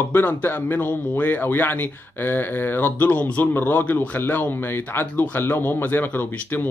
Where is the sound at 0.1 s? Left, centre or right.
Left.